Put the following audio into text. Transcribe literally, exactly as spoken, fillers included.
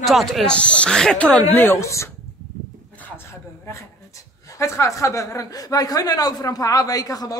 Dat is schitterend nieuws. Het gaat gebeuren, Gerrit. Het gaat gebeuren. Wij kunnen over een paar weken gewoon.